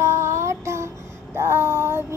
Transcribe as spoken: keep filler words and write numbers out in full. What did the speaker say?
आठा।